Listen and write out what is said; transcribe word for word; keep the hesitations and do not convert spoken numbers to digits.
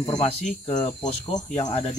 Informasi ke posko yang ada di